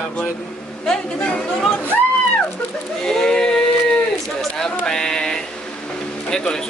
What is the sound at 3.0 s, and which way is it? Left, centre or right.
Speech, centre.